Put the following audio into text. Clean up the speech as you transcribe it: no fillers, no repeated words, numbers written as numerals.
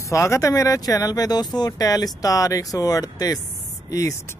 स्वागत है मेरे चैनल पे दोस्तों, tell star 138 east.